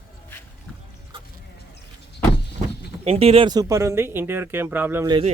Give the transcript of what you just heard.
Interior super ఉంది, ఇంటీరియర్కి ఏం problem లేదు.